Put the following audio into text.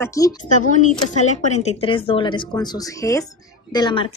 Aquí está bonita, sale a 43 dólares con sus G's de la marca.